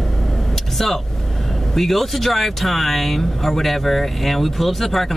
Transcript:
So we go to drive time or whatever, and we pull up to the parking